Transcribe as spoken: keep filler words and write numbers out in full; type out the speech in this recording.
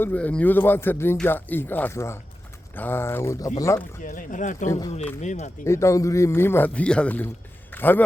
မျိုးစပါးဆက်တင်းကြဧကဆိုတာဒါဟိုတော့ဘလောက် အဲ့ဒါတောင်သူတွေမင်းမှသိ အေးတောင်သူတွေမင်းမှသိရတယ်လို့ဘာ